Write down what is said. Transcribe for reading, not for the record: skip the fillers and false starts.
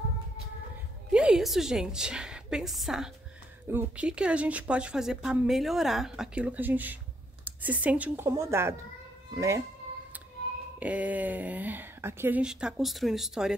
E é isso, gente. Pensar o que que a gente pode fazer pra melhorar aquilo que a gente se sente incomodado, né? Aqui a gente tá construindo história.